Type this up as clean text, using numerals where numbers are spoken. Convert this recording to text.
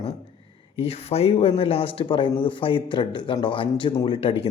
ഈ 5 എന്ന് ലാസ്റ്റ് പറയുന്നത് 5 ത്രെഡ് കണ്ടോ, 5 നൂലിട്ടടിക്കുന്ന.